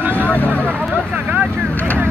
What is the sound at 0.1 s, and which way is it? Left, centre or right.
Vehicle, left.